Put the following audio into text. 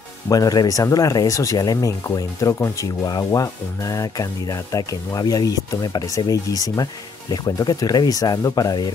Bueno, revisando las redes sociales me encuentro con Chihuahua, una candidata que no había visto, me parece bellísima. Les cuento que estoy revisando para ver.